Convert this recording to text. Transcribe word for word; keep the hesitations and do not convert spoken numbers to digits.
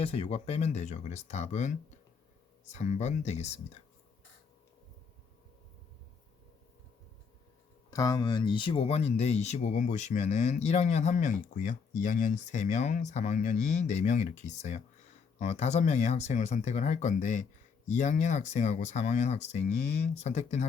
에서 이거 빼면 되죠. 그래서 답은 삼 번 되겠습니다. 다음은 이십오 번인데 이십오 번 보시면은 일 학년 한 명 있고요. 이 학년 세 명, 삼 학년이 네 명 이렇게 있어요. 어, 다섯 명의 학생을 선택을 할 건데 이 학년 학생하고 삼 학년 학생이 선택된